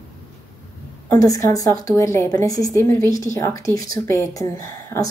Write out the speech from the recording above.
Und das kannst auch du erleben. Es ist immer wichtig, aktiv zu beten. Also